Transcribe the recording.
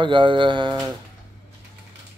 Rồi.